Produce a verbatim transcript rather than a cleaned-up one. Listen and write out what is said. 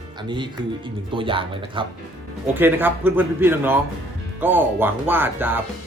อันนี้คืออีกหนึ่งตัวอย่างเลยนะครับ โอเคนะครับ เพื่อนๆ พี่ๆ น้องๆ ก็หวังว่าจะ